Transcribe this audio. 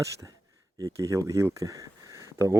Бачите, які гілки. Та.